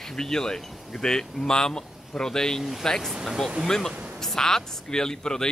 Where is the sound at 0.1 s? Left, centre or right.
Centre.